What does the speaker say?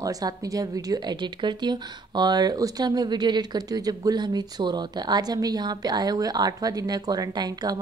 और साथ में जो है वीडियो एडिट करती हूँ। और उस टाइम मैं वीडियो एडिट करती हूँ जब गुल हमीद सो रहा होता है। आज हमें यहाँ पे आए हुए 8वां दिन है क्वारंटाइन का।